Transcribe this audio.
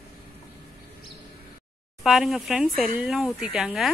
பாருங்க ஃப்ரெண்ட்ஸ், எல்லாம் ஊற்றிட்டாங்க.